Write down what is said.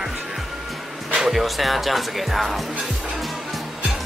我留剩下这样子给他好了。